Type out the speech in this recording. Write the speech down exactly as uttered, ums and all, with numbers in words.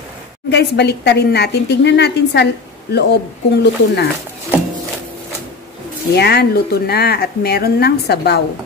Guys, baliktarin natin. Tignan natin sa loob kung luto na. Ayan, luto na at meron ng sabaw.